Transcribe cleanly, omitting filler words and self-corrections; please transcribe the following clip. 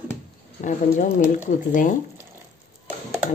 நான் கொஞ்சம் மில்க் ஊற்றுதேன்.